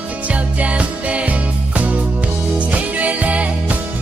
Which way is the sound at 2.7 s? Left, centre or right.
Right.